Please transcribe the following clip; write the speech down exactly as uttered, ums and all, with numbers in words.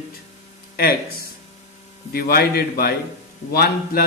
X divided by one plus.